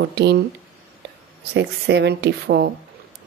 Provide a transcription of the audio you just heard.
14 674.